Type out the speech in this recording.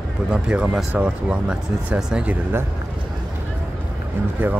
Buradan Peyğəmbər sallallahu məscidinin içərisinə girirlər. İndi Peyğəmbər